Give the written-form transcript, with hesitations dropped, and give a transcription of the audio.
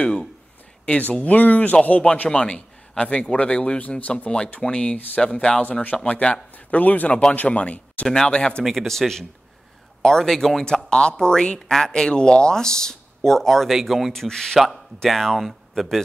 Is lose a whole bunch of money. I think, what are they losing? Something like 27,000 or something like that. They're losing a bunch of money. So now they have to make a decision. Are they going to operate at a loss or are they going to shut down the business?